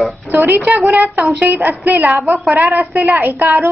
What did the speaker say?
चोरीच्या गुन्ह्यात संशयित असलेला व फरार असलेला एका आरोपी.